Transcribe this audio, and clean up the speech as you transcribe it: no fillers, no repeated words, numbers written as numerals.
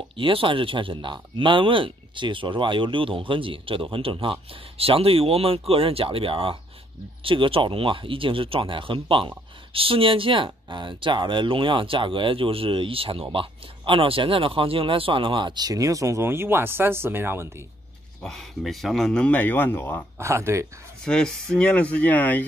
也算是全身的，满文，这说实话有流通痕迹，这都很正常。相对于我们个人家里边啊，这个赵钟啊，已经是状态很棒了。10年前，这样的龙阳价格也就是1000多吧。按照现在的行情来算的话，轻轻松松1万3、4没啥问题。哇，没想到能卖1万多啊！啊，对，才10年的时间，一